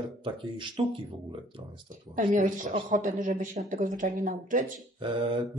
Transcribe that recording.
Takiej sztuki w ogóle, którą jest tatuaż. A miałeś też ochotę, żeby się od tego zwyczajnie nauczyć?